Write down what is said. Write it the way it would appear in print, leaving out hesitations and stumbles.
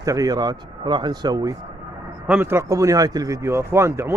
تغييرات راح نسوي، هم ترقبوا نهاية الفيديو اخوان، دعمونا.